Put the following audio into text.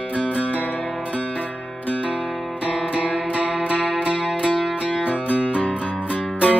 (no speech)